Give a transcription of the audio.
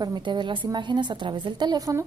Permite ver las imágenes a través del teléfono.